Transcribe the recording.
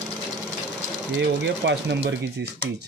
ये हो गया 5 नंबर की स्टिच।